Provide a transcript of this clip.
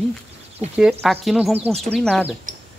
Porque aqui não vão construir nada.